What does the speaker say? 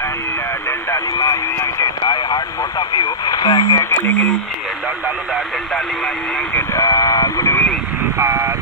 And Delta Lima United. I heard both of you. তো একে একে লিখে নিচ্ছি। ডালুদা, Delta Lima United, good evening.